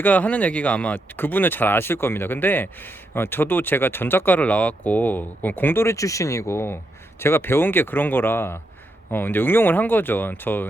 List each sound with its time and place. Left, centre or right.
0.0 s speech: centre